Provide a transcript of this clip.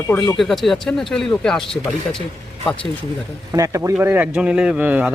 তারপরে লোকের কাছে যাচ্ছেন, ন্যাচারালি লোকে আসছে, বাড়ির কাছে পাচ্ছে এই সুবিধাটা। মানে একটা পরিবারের একজন এলে।